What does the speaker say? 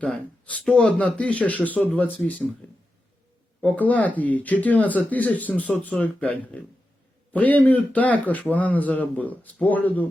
101 628 гривень. Оклад її 14 745 гривень. Премію також вона не заробила з погляду.